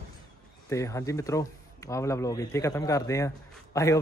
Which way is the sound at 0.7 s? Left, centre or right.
Centre.